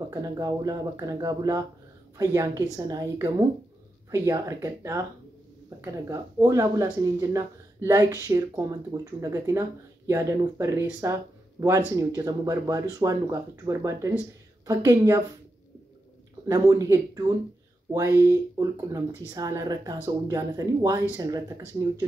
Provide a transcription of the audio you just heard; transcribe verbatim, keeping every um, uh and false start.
Bakka nagaa oolaa, bakka nagaa bulaa, fayyaan keessan haa eegamu, fayyaa argadhaa, bakka nagaa oolaa bulaa isiniin jenna. Like, share, comment gochuun dagatina. Yaada nuuf barreessaa. Waan isinii hojjetamuu barbaadus, waan nu gaafachuu barbaaddanis, fakkeenyaaf namoonni hedduun waa'ee walqunnamtii saalaa irratti haasa'uun jaalatanii, waa'ee isin irratti akkasii hojjennu.